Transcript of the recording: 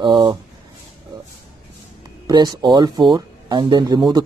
Press all four and then remove the